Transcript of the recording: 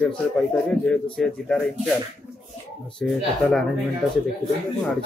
କହିପାରିବେ, ଯେହେତୁ ସେ ଜିଲ୍ଲାର ଇନଚାର୍ଜ, ସେ ଟୋଟାଲ ଆରେଞ୍ଜମେଣ୍ଟଟା ସେ ଦେଖୁଛନ୍ତି ଏବଂ।